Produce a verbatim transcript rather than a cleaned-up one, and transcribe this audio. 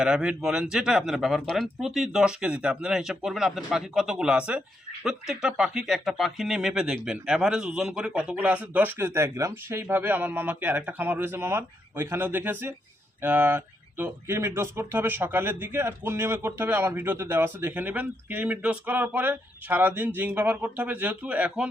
প্যারাভিট বলেন, যেটা আপনারা ব্যবহার করেন, প্রতি দশ কেজিতে আপনারা হিসাব করবেন আপনার পাখি কতগুলো আছে। প্রত্যেকটা পাখিকে একটা পাখি নিয়ে মেপে দেখবেন অ্যাভারেজ ওজন করে কতগুলো আছে, দশ কেজিতে এক গ্রাম। সেইভাবে আমার মামাকে আরেকটা খামার রয়েছে মামার, ওইখানেও দেখেছি। আহ, তো কৃমির ডোজ করতে হবে সকালের দিকে, আর কোন নিয়মে করতে হবে আমার ভিডিওতে দেওয়া আছে, দেখে নেবেন। কৃমির ডোজ করার পরে সারাদিন জিঙ্ক ব্যবহার করতে হবে, যেহেতু এখন।